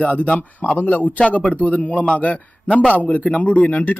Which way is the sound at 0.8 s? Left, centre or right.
Left.